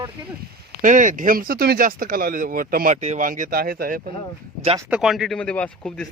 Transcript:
नाही नाही, ढेमसं तुम्ही जास्त का लावले? टमाटे, वांगे तर आहेच आहे, पण जास्त क्वांटिटीमध्ये बा असं खूप दिसत.